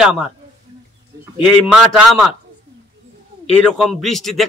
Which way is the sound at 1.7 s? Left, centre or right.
Centre.